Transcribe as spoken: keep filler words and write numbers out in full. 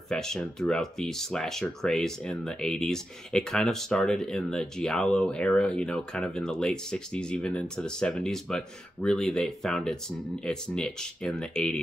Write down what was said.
Profession throughout the slasher craze in the eighties. It kind of started in the Giallo era, you know, kind of in the late sixties, even into the seventies, but really they found its its niche in the eighties.